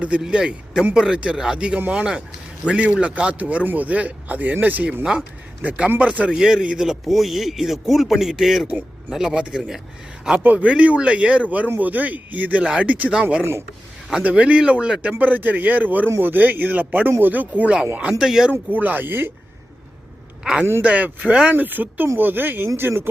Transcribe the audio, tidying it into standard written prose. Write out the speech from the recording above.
இல்லை, டெம்பரேச்சர் அதிகமான வெளியுள்ள காற்று வரும்போது அது என்ன செய்யும்னா, இந்த கம்ப்ரஸர் ஏர் இதில் போய் இதை கூல் பண்ணிக்கிட்டே இருக்கும். நல்லா பார்த்துக்கிறங்க. அப்போ வெளியுள்ள ஏர் வரும்போது இதில் அடித்து தான் வரணும். அந்த வெளியில் உள்ள டெம்பரேச்சர் ஏர் வரும்போது இதில் படும்போது கூலாகும். அந்த ஏரும் கூலாகி அந்த ஃபேனு சுற்றும் போது இன்ஜினுக்கும்.